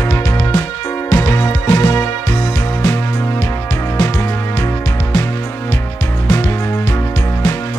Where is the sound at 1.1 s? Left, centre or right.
Left.